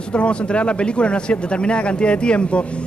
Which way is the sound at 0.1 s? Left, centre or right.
Left.